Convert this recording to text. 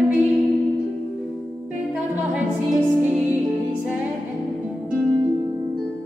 Petad vahel siiski iseend.